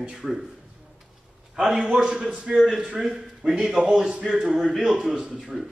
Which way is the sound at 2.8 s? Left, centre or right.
Centre.